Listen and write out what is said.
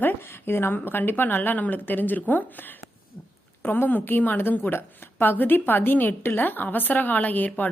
இது கண்டிப்பாக நல்லா நம்மளுக்கு தெரிஞ்சிருக்கும், ரொம்ப முக்கியமானதும் கூட. பகுதி 18 அவசரகால ஏற்பாடு.